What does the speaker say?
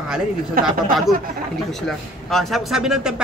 Pangalan, hindi ko sila napabago. Hindi ko sila. Sabi ng